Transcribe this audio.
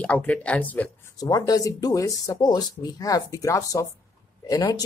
Outlet as well. So what does it do is, suppose we have the graphs of energy.